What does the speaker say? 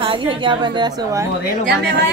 Dije que iba a aprender a sobar. Ya me va.